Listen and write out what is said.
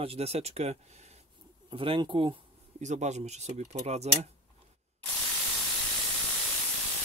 Deseczkę w ręku i zobaczmy, czy sobie poradzę.